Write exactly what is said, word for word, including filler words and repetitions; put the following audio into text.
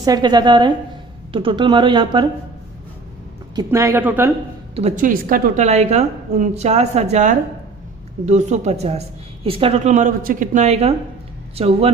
Side का ज़्यादा आ रहा है, तो टोटल मारो यहाँ पर कितना आएगा टोटल, तो बच्चों इसका टोटल आएगा उनचास हज़ार दो सौ पचास। इसका टोटल मारो बच्चों कितना आएगा, चौवन।